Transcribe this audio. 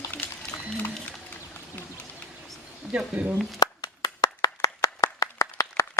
Дякую вам.